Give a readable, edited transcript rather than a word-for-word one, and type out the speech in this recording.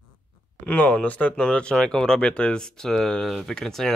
No, następną rzeczą, jaką robię, to jest wykręcenie.